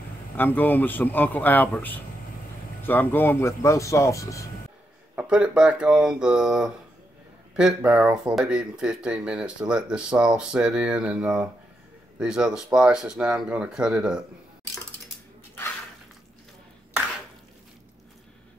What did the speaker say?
I'm going with some Uncle Albert's. So I'm going with both sauces. I put it back on the pit barrel for maybe even 15 minutes to let this sauce set in and these other spices. Now I'm going to cut it up.